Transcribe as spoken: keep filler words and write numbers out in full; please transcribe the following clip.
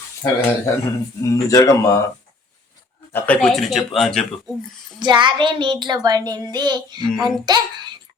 నువ్వు జరగమ్మా, అక్కయ్య కూర్చుని చెప్పు. ఆ, చెప్పు. జారే నీటిలో పడింది అంటే.